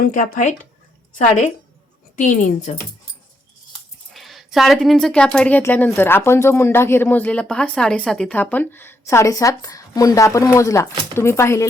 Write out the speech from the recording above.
Cap height 3.5 inch. 3.5 inch cap height घेतल्यानंतर आपण जो मुंडा घेर मोजलेला पहा 7.5, इथं आपण 7.5 मुंडा आपण मोजला, तुम्ही पाहिलेला.